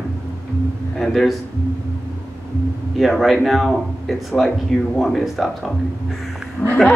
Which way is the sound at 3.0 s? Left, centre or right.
Centre.